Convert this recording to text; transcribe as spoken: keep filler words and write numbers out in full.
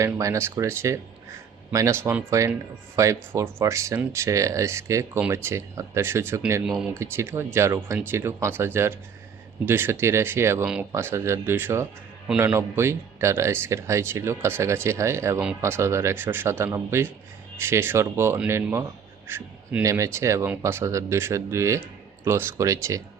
Minus করেছে, minus one point five four percent সে আজকে কমেছে, অর্থাৎ সূচক নিম্নমুখী ছিল, যার ওপেন ছিল পাঁচ হাজার দুইশো তিরাশি এবং পাঁচ হাজার দুইশো উনানব্বই, তার আজকের হাই ছিল কাছাকাছি হাই এবং পাঁচ হাজার একশো সাতানব্বই সে সর্বনিম্ন নেমেছে এবং পাঁচ হাজার দুইশো দুইয়ে ক্লোজ করেছে।